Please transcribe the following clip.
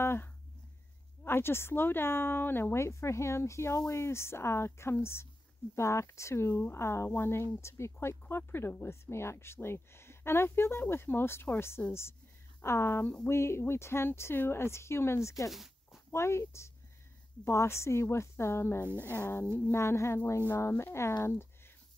I just slow down and wait for him. He always comes back to wanting to be quite cooperative with me, actually. And I feel that with most horses. We tend to, as humans, get quite bossy with them and manhandling them. And